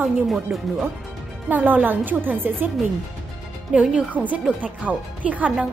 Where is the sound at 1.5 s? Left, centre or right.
Right.